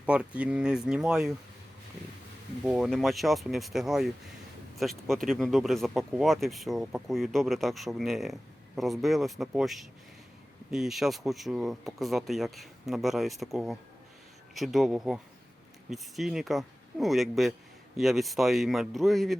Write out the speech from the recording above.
Партії не знімаю, бо нема часу, не встигаю. Це ж потрібно добре запакувати все, пакую добре так, щоб не розбилось на пошті. І зараз хочу показати, як набираю з такого чудового відстійника. Ну, якби я відстаю мед другий.